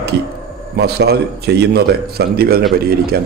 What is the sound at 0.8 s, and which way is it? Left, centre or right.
A man's voice, right.